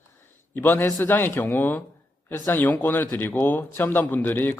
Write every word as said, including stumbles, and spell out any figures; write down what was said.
이번 헬스장의 경우 헬스장 이용권을 드리고 체험단 분들이